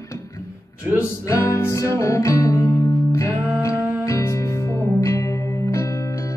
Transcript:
Just like so many times before.